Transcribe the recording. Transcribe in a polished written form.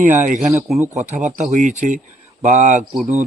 এখানে কোনো কথাবার্তা হয়েছে বা কোনো।